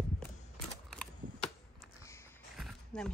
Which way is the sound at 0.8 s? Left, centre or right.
Centre.